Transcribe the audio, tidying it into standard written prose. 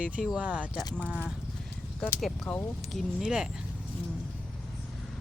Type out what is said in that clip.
ที่ว่าจะมา ก็เก็บเขากินนี่แหละ